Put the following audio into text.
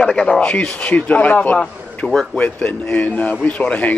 She's delightful to work with, and we sort of hang.